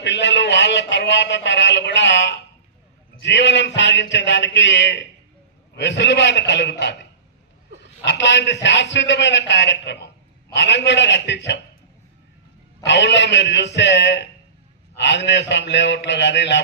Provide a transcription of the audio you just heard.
పిల్లలు వాళ్ళ తర్వాత తరాలు కూడా జీవనం సాగించేదానికి వెసులుబాటు కలుగుతుంది. అట్లాంటి శాశ్వతమైన కార్యక్రమం మనం కూడా కట్టించాం. టౌన్లో మీరు చూస్తే ఆంజనేయ స్వామి లేఅవుట్లో కానీ.